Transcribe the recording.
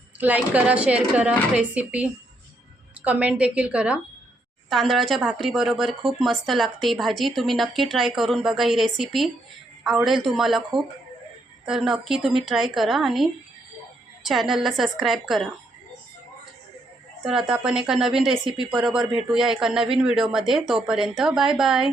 Like करा, share करा, recipe comment देखील करा. तांदळाच्या भाकरीबरोबर खूप मस्त लागते ही भाजी. तुम्ही नक्की ट्राय करून बघा ही रेसिपी, आवडेल तुम्हाला खूप. तर नक्की तुम्ही ट्राय करा आणि चॅनलला सबस्क्राईब करा. तर आता आपण एका नवीन रेसिपीबरोबर भेटूया एका नवीन व्हिडिओमध्ये. तोपर्यंत बाय बाय.